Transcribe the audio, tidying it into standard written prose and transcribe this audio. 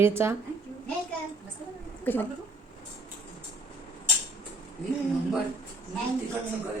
चा. कशी झाली? एक नंबर. मीठ, तिखट सगळं.